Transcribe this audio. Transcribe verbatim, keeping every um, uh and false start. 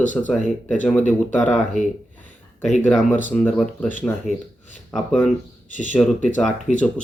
तसंच आहे, त्याच्यामध्ये उतारा आहे, काही ग्रामर संदर्भात प्रश्न आहेत. आपण शिष्यवृत्तीचं आठवीचं पुस्तक.